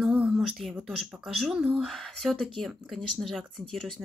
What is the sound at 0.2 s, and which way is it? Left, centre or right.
Speech, centre.